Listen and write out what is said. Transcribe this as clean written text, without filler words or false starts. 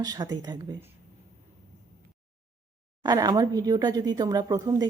সাথেই থাকবে। আর আমার ভিডিওটা যদি তোমরা প্রথম